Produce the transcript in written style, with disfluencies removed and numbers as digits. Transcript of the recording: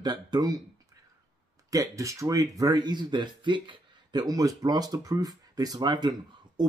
That don't get destroyed very easily. They're thick. They're almost blaster proof. They survived an